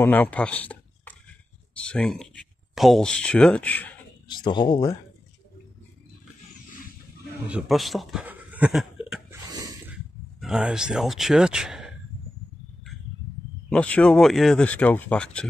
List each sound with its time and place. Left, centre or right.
0.0 s speech: centre
4.5 s speech: centre
7.4 s speech: centre
9.5 s a sound: centre
10.4 s speech: centre
13.7 s speech: centre